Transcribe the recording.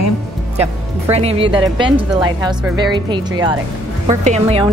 Yep. For any of you that have been to the lighthouse, we're very patriotic. We're family owned.